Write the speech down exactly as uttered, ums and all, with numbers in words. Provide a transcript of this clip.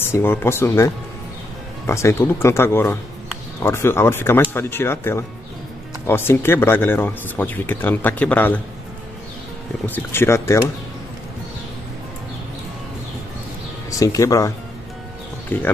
Assim, agora eu posso, né, passar em todo canto agora, ó. Agora, agora fica mais fácil de tirar a tela. Ó, sem quebrar, galera, ó. Vocês podem ver que a tela não tá quebrada. Eu consigo tirar a tela sem quebrar. Ok.